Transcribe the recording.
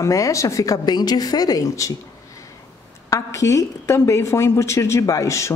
Mecha fica bem diferente. Aqui também vou embutir de baixo.